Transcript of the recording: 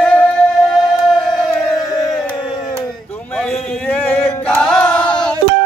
तुम्हें।